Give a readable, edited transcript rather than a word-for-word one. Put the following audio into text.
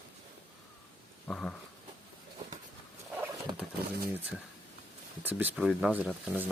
Ага. Я так розумію, це безпровідна зарядка, не знаю.